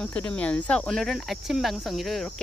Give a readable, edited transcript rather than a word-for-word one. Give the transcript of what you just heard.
들으면서 오늘은 아침 방송으로 이렇게.